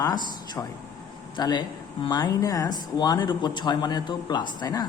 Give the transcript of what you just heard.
6। তাহলে মাইনাস ওয়ানের উপর 6 মানে তো প্লাস, তাই না?